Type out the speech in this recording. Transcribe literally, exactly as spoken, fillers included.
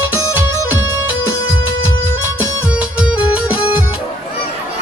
(no speech)